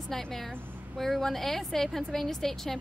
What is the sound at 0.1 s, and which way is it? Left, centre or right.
A woman's voice, centre.